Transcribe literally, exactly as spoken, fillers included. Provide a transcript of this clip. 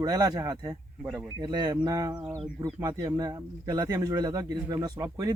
જોડાયેલા છે હાથે. બરાબર. એટલે એમના ગ્રુપમાંથી એમને પહેલાંથી એમની જોડેલા હતા. ગિરીશભાઈ એમના શોપ ખોલી.